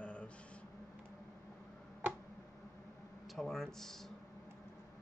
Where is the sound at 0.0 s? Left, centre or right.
Centre.